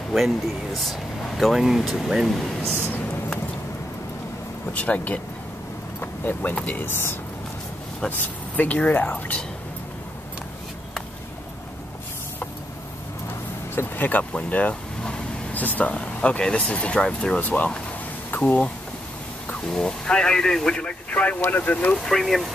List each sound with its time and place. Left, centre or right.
1.4 s speech: centre
4.7 s speech: left
5.9 s vehicle: left
6.6 s speech: left
8.2 s speech: left
13.7 s speech: left
14.3 s vehicle: centre
15.6 s speech: left
17.4 s speech: left
21.9 s speech: centre